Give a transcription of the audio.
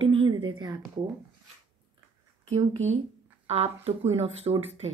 नहीं देते थे आपको, क्योंकि आप तो queen of swords थे।